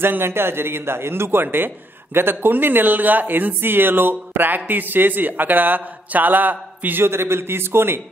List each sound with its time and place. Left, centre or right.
0.0 s a man's voice: right
7.0 s a man's voice: right